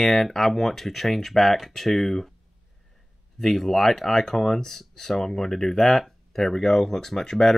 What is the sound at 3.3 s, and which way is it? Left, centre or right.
Speech, centre.